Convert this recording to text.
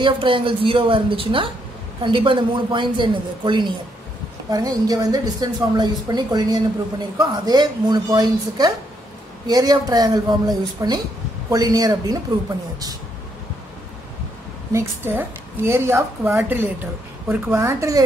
Of triangle ஜீரோவாக இருந்துச்சுன்னா கண்டிப்பாக இந்த மூணு பாயிண்ட்ஸ் என்னது? கொலினியர். பாருங்கள், இங்கே வந்து distance formula use பண்ணி கொலினியர்னு ப்ரூவ் பண்ணியிருக்கோம். அதே மூணு பாயிண்ட்ஸுக்கு area of triangle formula use பண்ணி கொலினியர் அப்படின்னு ப்ரூவ் பண்ணியாச்சு. Next area of quadrilateral. ஒரு குவாட்ரிலேட்டரல்.